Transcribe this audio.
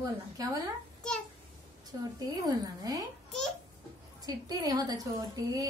बोलना, क्या बोलना? छोटी बोलना है, चिट्टी नहीं होता, छोटी।